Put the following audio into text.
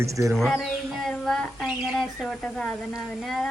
വരുമ്പോ കഴിഞ്ഞ് വരുമ്പോ അങ്ങനെ ഇഷ്ടപ്പെട്ട സാധനം പിന്നെ.